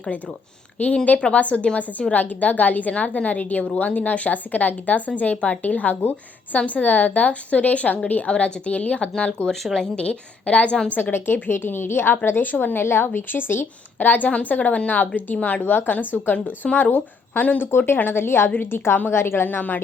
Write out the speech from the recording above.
ಕಳೆದರು. ಈ ಹಿಂದೆ ಪ್ರವಾಸೋದ್ಯಮ ಸಚಿವರಾಗಿದ್ದ ಗಾಲಿ ಜನಾರ್ದನ ರೆಡ್ಡಿ ಅವರು ಅಂದಿನ ಶಾಸಕರಾಗಿದ್ದ ಸಂಜಯ್ ಪಾಟೀಲ್ ಹಾಗೂ ಸಂಸದರಾದ ಸುರೇಶ್ ಅಂಗಡಿ ಅವರ ಜೊತೆಯಲ್ಲಿ 14 ವರ್ಷಗಳ ಹಿಂದೆ ರಾಜಹಂಸಗಡಕ್ಕೆ ಭೇಟಿ ನೀಡಿ ಆ ಪ್ರದೇಶವನ್ನೆಲ್ಲ ವೀಕ್ಷಿಸಿ ರಾಜಹಂಸಗಡವನ್ನು ಅಭಿವೃದ್ಧಿ ಮಾಡುವ ಕನಸು ಕಂಡು ಸುಮಾರು 11 ಕೋಟಿ ಹಣದಲ್ಲಿ ಅಭಿವೃದ್ಧಿ ಕಾಮಗಾರಿಗಳನ್ನು ಮಾಡಿ.